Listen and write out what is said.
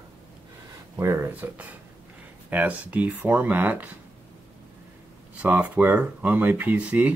Where is it? SDFormat software on my PC.